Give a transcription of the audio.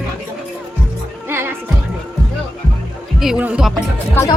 হ্যাঁ, আসছি। এই।